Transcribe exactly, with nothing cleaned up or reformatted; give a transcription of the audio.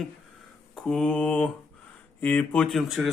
Ку. І потім через.